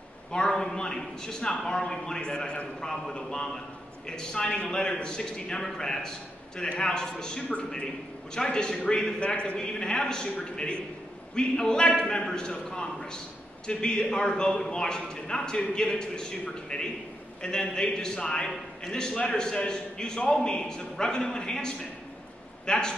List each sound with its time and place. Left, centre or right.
0.5 s a man's voice: centre
9.2 s a man's voice: left